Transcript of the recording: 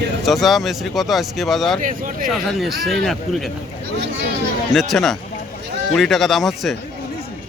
চাচা, মিশ্রি কত আজকে বাজার? চাষা নিশ্চয়ই না, 20 টাকা। নিচ্ছে না, 20 টাকা দাম হচ্ছে।